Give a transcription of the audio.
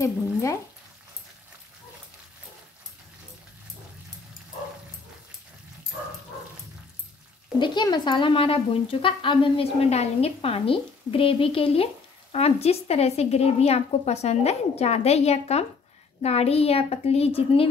भुन जाए। देखिए मसाला हमारा भुन चुका। अब हम इसमें डालेंगे पानी ग्रेवी के लिए। आप जिस तरह से ग्रेवी आपको पसंद है, ज़्यादा या कम, गाढ़ी या पतली, जितनी।